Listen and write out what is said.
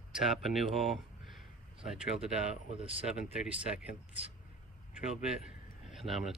Tap a new hole. So I drilled it out with a 7/32 drill bit, and now I'm going to